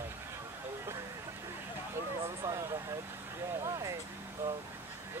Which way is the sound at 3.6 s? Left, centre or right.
Right.